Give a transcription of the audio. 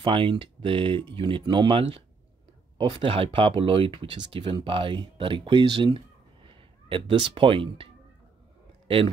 Find the unit normal of the hyperboloid, which is given by that equation at this point. And